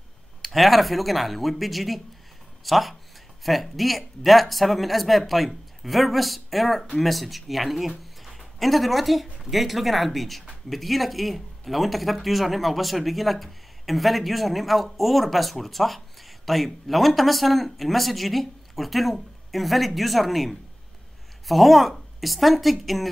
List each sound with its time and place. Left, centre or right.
0.4 s speech: centre